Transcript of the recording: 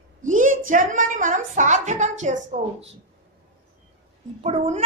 ఈ జన్మని మనం సార్థకం చేసుకోవచ్చు. ఇప్పుడు ఉన్న